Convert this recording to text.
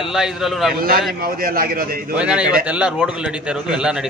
ಎಲ್ಲ ಇದ್ರಲ್ಲೂ ನಿಮ್ಮ ಅವಧಿಯಲ್ಲಿ ಆಗಿರೋದು. ಇವತ್ತೆಲ್ಲ ರೋಡ್ಗಳು ನಡೀತಾ ಇರೋದು, ಎಲ್ಲ ನಡೀತಾ.